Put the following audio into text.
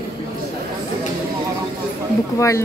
Буквально.